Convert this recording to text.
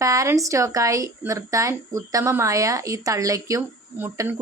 Parent സ്റ്റോക്കായി നിർത്താൻ ഉത്തമമായ ഈ തള്ളയ്ക്കും മുട്ടൻ.